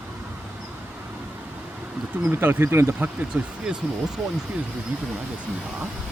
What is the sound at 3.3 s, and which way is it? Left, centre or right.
Speech, right.